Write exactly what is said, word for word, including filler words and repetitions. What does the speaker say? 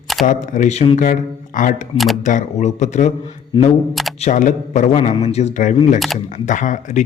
सात ration card, आठ मतदार ओळखपत्र, नऊ चालक परवाना म्हणजेच ड्रायव्हिंग लायसन, दहा.